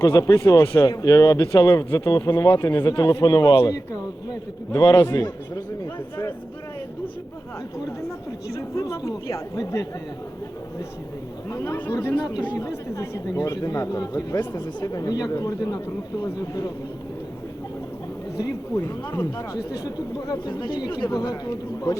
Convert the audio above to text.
Записувався і обіцяли зателефонувати, не зателефонували. Яка, от, знаєте, тут Два рази. Зрозумійте, це Збирає дуже багато. Ви координатор чи ви просто Ви, мабуть, п'ятий. ведете засідання? Ну, нам вже Координатор і вести засідання? Координатор. Вести засідання Ну як буде. координатор? Ну хто вас вибирав? Зрів корінь. Через те, що тут багато людей, які багато одрубали.